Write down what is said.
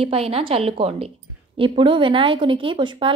పైన చల్లుకోండి. ఇప్పుడు వినాయకునికి పుష్పాల.